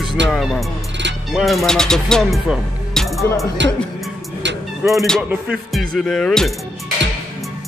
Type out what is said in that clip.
Nah, man. My man at the front, fam. We only got the 50s in there, innit?